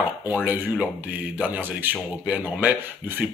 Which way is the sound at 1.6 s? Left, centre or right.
Right.